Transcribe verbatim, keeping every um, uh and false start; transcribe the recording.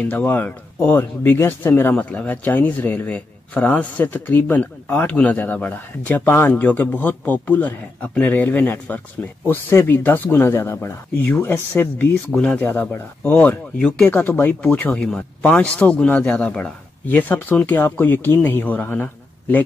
In the world. और biggest से मेरा मतलब है चाइनीज रेलवे फ्रांस से तकरीबन आठ गुना ज्यादा बड़ा है। जापान जो कि बहुत पॉपुलर है अपने रेलवे नेटवर्क्स में, उससे भी दस गुना ज्यादा बड़ा। यूएस से बीस गुना ज्यादा बड़ा। और यूके का तो भाई पूछो ही मत, पाँच सौ गुना ज्यादा बड़ा। ये सब सुन के आपको यकीन नहीं हो रहा ना? लेकिन।